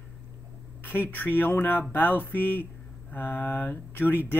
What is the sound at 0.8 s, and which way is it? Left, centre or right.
Speech, left.